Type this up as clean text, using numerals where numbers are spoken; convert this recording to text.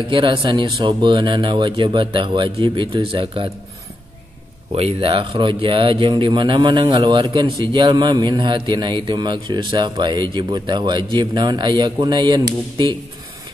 Kira sanisobeunana wajib tah wajib itu zakat. Wa idza akhraja jeung di mana-mana ngaluarkeun si jalma minha tina itu maksusah fa yajibu tah wajib naon ayakuna yen bukti.